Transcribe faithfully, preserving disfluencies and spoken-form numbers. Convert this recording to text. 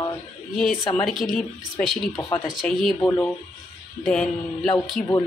ये समर के लिए स्पेशली बहुत अच्छा है। ये बोलो, then लौकी बोलो।